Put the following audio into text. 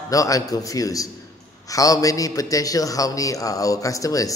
Now I'm confused. How many potential, how many are our customers?